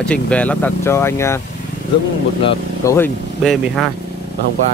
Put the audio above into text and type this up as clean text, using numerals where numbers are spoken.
Trình về lắp đặt cho anh Dũng một cấu hình B12 và hôm qua.